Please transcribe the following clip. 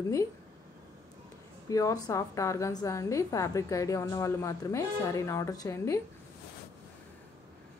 Pure soft organza అండి. Fabric idea ఉన్న వాళ్ళు మాత్రమే శారీని ఆర్డర్ చేయండి.